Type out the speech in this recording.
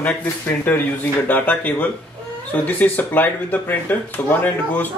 Connect this printer using a data cable. So this is supplied with the printer. So one end goes